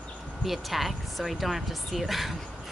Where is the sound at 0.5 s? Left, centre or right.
Centre.